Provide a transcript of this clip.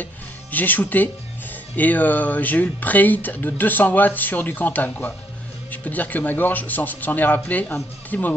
J'ai shooté et j'ai eu le pré-hit de 200 watts sur du Kanthal, quoi. Je peux dire que ma gorge s'en est rappelé un petit moment.